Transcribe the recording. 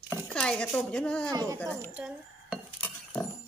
ไข่กระต้มจนว่า ไข่ ลูกกัน กระต้มจน